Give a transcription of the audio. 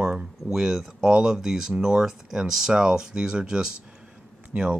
With all of these north and south. These are just, you know,